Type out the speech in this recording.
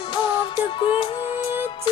Of the great.